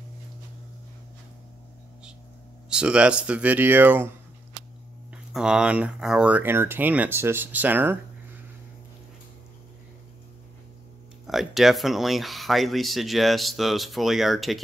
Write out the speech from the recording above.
So that's the video on our entertainment center. I definitely highly suggest those fully articulated.